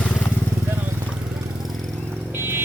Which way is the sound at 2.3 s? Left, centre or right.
Right.